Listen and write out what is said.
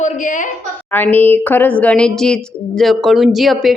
आणि खरंच गणेशजी कडून जी अपेक्षा.